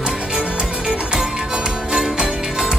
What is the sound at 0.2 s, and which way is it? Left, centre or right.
Music, right.